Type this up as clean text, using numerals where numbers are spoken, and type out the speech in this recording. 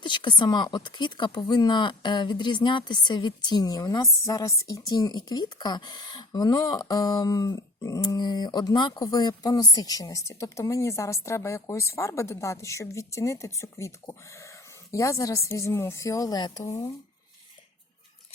Квіточка сама, от квітка повинна відрізнятися від тіні. У нас зараз і тінь, і квітка, воно однакове по насиченості. Тобто мені зараз треба якоїсь фарби додати, щоб відтінити цю квітку. Я зараз візьму фіолетову.